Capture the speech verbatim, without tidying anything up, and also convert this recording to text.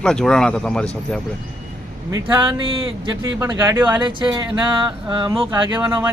કેટલા જોડાણા હતા તમારી સાથે આપણે? મીઠાની જેટલી પણ ગાડીઓ હાલે છે એના અ, અમુક આગેવાનો.